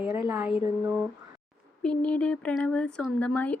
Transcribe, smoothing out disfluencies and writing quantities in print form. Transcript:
വൈറലായിരുന്നു. പിന്നീട് പ്രണവ് സ്വന്തമായി.